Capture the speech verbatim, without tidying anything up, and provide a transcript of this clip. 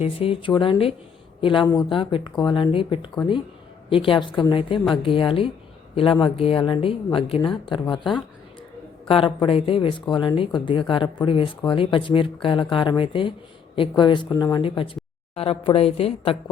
చేసి చూడండి, ఇలా మూత పెట్టుకోవాలండి. పెట్టుకొని ఈ క్యాప్సికమ్ని అయితే మగ్గియాలి. ఇలా మగ్గియాలండి. మగ్గిన తర్వాత కారప్పొడి అయితే వేసుకోవాలండి. కొద్దిగా కారప్పొడి వేసుకోవాలి. పచ్చిమిరపకాయల కారం అయితే ఎక్కువ వేసుకున్నామండి. పచ్చి కారప్పొడి అయితే తక్కువ.